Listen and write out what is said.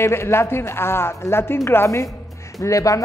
Latin Grammy le van